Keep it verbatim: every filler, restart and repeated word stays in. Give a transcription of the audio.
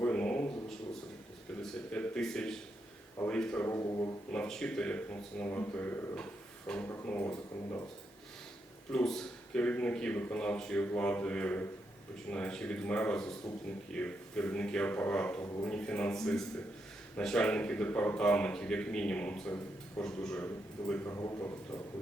Ну, залишилося десь п'ятдесят п'ять тисяч, але їх треба було навчити, як функціонувати в рамках нового законодавства. Плюс керівники виконавчої влади, починаючи від мера, заступників, керівники апарату, головні фінансисти, начальники департаментів, як мінімум, це також дуже велика група, тобто.